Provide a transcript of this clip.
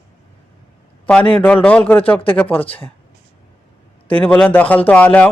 পানি ঢল ঢল করে চোখ থেকে পড়ছে। তিনি বলেন, দাখালতু আলা।